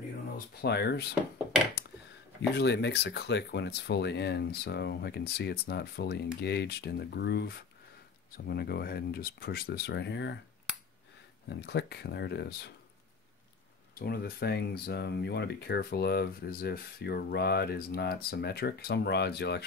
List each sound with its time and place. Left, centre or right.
0.6 s speech: left
2.5 s speech: left
11.4 s speech: left
13.9 s speech: left